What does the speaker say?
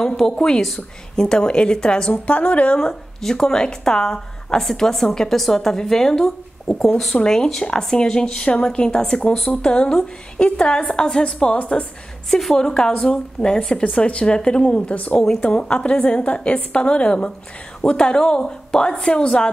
Um pouco isso. Então ele traz um panorama de como é que está a situação que a pessoa está vivendo, o consulente, assim a gente chama quem está se consultando, e traz as respostas, se for o caso, né, se a pessoa tiver perguntas, ou então apresenta esse panorama. O tarô pode ser usado